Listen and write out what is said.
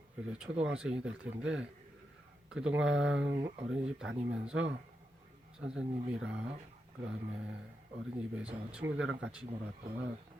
이제 초등학생이 될 텐데 그동안 어린이집 다니면서 선생님이랑 그 다음에 어린이집에서 친구들이랑 같이 놀았던.